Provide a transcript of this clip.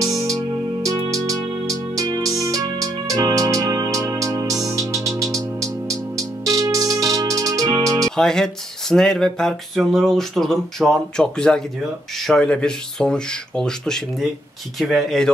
Hi-hat, snare ve perküsyonları oluşturdum. Şu an çok güzel gidiyor. Şöyle bir sonuç oluştu. Şimdi kick'i ve